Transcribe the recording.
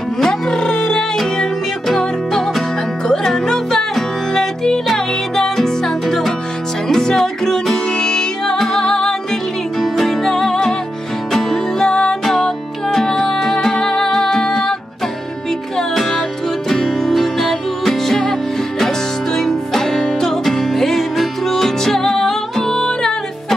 Narrerei al mio corpo ancora novelle di lei danzando senza ironia nell'inguine della notte, barbicato ad una luce, resto infetto meno truce, ora le.